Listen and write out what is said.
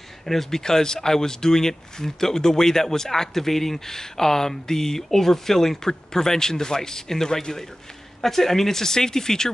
And it was because I was doing it the way that was activating the overfilling prevention device in the regulator. That's it. I mean, it's a safety feature.